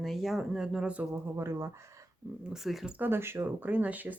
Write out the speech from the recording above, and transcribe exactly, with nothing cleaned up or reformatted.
Я неодноразово говорила м, в своїх розкладах, що Україна ще.